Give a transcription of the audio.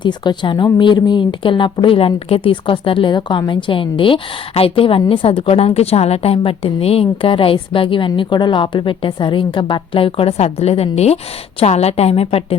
తీసుకొచ్చాను. మీరు మీ ఇంటికి వెళ్ళినప్పుడు ఇలాంటికే తీసుకొస్తారు లేదో కామెంట్ చేయండి. అయితే ఇవన్నీ సర్దుకోవడానికి చాలా టైం పట్టింది. ఇంకా రైస్ బ్యాగ్ ఇవన్నీ కూడా లోపల పెట్టేశారు. ఇంకా బట్టలు అవి కూడా సర్దలేదండి, చాలా టైమే పట్టింది.